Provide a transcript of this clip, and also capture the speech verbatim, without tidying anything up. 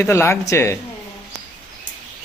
তো লাগছে।